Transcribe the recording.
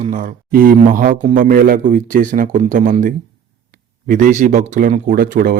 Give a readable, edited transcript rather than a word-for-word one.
ఈ మహాకుంభమేళాకు విచ్చేసిన కొంతమంది విదేశీ భక్తులను కూడా చూడవచ్చు.